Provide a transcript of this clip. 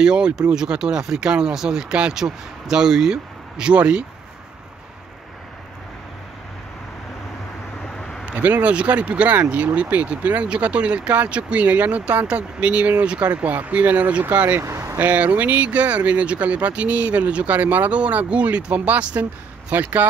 Il primo giocatore africano della storia del calcio, Zaire, Juary. E vennero a giocare i più grandi, lo ripeto, i più grandi giocatori del calcio qui negli anni 80 venivano a giocare qua. Qui vennero a giocare Rummenigge, vennero a giocare Platini, vennero a giocare Maradona, Gullit, Van Basten, Falcao.